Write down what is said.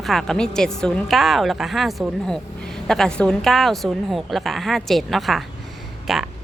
ค่ะก็มี709แล้วก็506แล้วก็0906แล้วก็57เนาะค่ะ กะ